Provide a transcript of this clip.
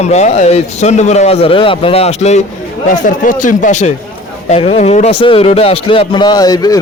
আমরা এই চন্ডিমুড়া বাজারে আপনারা আসলেই রাস্তার পশ্চিম পাশে একটা রোড আছে, ওই রোডে আসলে আপনারা এই